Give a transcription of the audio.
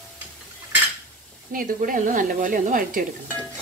ഇനി ഇതുകൂടെ ഒന്ന് നല്ലപോലെ ഒന്ന് വഴറ്റിയെടുക്കണം.